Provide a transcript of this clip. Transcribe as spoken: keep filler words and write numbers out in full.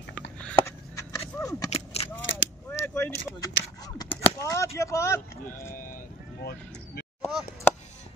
ओए कोई नहीं, ये बात ये बात।